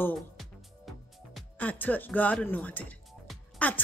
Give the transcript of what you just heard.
I touched God anointed. I